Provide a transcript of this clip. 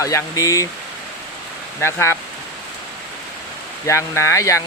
อย่างดี นะครับ อย่างหนาอย่าง